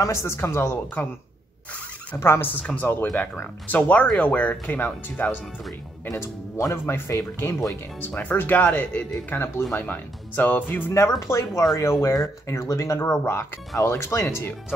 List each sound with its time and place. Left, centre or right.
0.0 s speech: left
2.1 s speech: left
2.6 s speech: centre
6.1 s speech: left
10.9 s speech: left